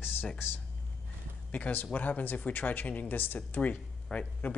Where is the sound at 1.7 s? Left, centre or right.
Left.